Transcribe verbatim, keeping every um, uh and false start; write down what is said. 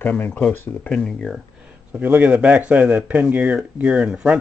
Come in close to the pinion gear. So if you look at the back side of that pin gear, gear and the front